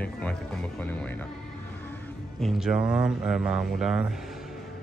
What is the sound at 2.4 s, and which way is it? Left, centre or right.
Speech, centre.